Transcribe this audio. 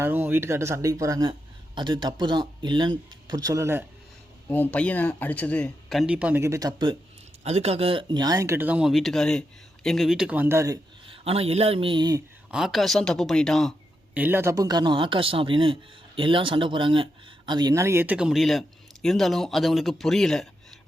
யாரும் வீட்டுக்கார்ட்ட சண்டைக்கு போகிறாங்க. அது தப்பு தான், இல்லைன்னு சொல்லலை. உன் பையனை அடித்தது கண்டிப்பாக மிகப்பெரிய தப்பு. அதுக்காக நியாயம் கேட்டு தான் உன் வீட்டுக்காரு எங்கள் வீட்டுக்கு வந்தார். ஆனால் எல்லாருமே ஆகாஷ் தான் தப்பு பண்ணிட்டான், எல்லா தப்பும் காரணம் ஆகாஷ் தான் அப்படின்னு எல்லாரும் சண்டை போகிறாங்க. அது என்னால் ஏற்றுக்க முடியல. இருந்தாலும் அது அவங்களுக்கு புரியல.